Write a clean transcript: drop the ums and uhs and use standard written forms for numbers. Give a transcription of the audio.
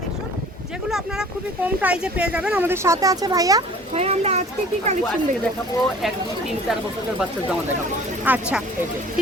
যেগুলো আপনারা খুবই কম প্রাইসে পেয়ে যাবেন। আমাদের সাথে আছে ভাইয়া। ভাইয়া, আমরা আজকে কি কালেকশন দেখব? দেখাবো 1, 2, 3, 4 বছরের বাচ্চার জামা দেখাবো। আচ্ছা। এই যে।